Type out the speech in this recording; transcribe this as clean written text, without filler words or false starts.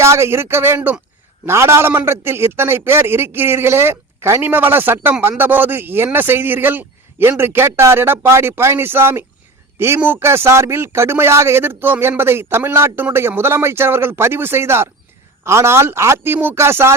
இருக்க வேண்டும். நாடாளுமன்றத்தில் இத்தனை பேர் இருக்கிறீர்களே, கனிம வள சட்டம் வந்தபோது என்ன செய்தீர்கள் என்று கேட்டார் எடப்பாடி பழனிசாமி. திமுக சார்பில் கடுமையாக எதிர்த்தோம் என்பதை தமிழ்நாட்டினுடைய முதலமைச்சர் அவர்கள் பதிவு செய்தார். ஆனால் அதிமுக.